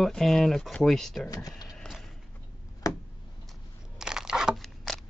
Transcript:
And a Cloyster.